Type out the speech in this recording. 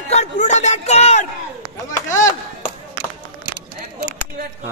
পুরোটা ব্যাট কর।